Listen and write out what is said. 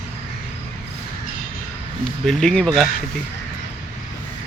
Building बघा किती.